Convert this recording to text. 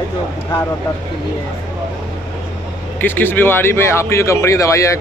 जो बुखार और दर्द के लिए। किस किस बीमारी में आपकी जो कंपनी की दवाई है?